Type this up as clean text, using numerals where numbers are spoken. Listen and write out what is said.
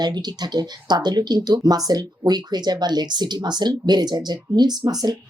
Diabetic থাকে, তাদেরও কিন্তু মাসেল উইক হয়ে যায় বা ল্যাক্সিটি মাসেল বেড়ে যায়, that means muscle.